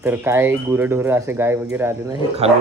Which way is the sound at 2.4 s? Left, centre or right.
Centre.